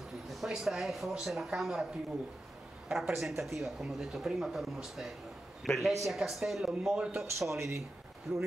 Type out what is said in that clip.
Questa è forse la camera più rappresentativa, come ho detto prima, per un ostello. Bellissimo. Letti a castello molto solidi.